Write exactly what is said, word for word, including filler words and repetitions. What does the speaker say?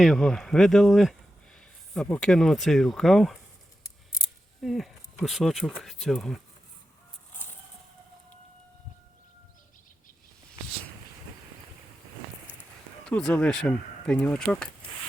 Його видалили, а покинув цей рукав і кусочок цього. Тут залишимо пеньочок.